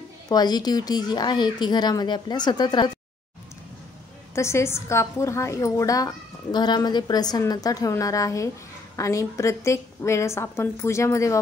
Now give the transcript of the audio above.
Positivity जी आहे ती घरामध्ये आपल्या सतत राहत. तसेच कापूर हा एवढा घरामध्ये प्रसन्नता ठेवणारा आहे आणि प्रत्येक वेळेस आपण पूजामध्ये.